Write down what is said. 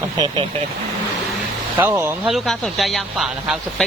ครับผมถ้าลูกค้าสนใจยางเปล่านะครับสเปค